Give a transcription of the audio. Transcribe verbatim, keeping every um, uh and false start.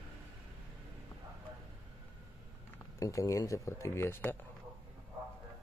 Kencengin seperti biasa.